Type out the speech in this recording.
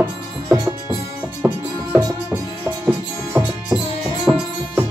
(no speech)